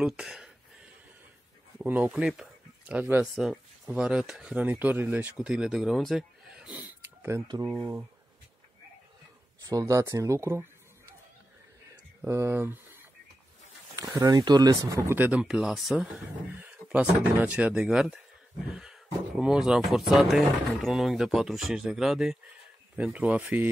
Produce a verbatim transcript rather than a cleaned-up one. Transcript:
Salut! Un nou clip. Aș vrea să vă arăt hrănitorile și cutiile de grăunțe pentru soldați în lucru. Hrănitorile sunt făcute din plasă, plasă din aceea de gard, frumos ranforțate într-un unghi de patruzeci și cinci de grade pentru a fi